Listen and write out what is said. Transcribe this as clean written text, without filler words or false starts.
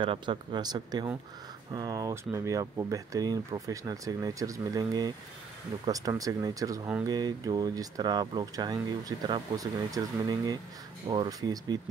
आप कर सकते हो। उसमें भी आपको बेहतरीन प्रोफेशनल सिग्नेचर्स मिलेंगे, जो कस्टम सिग्नेचर्स होंगे, जो जिस तरह आप लोग चाहेंगे उसी तरह आपको सिग्नेचर्स मिलेंगे और फीस भी इतनी।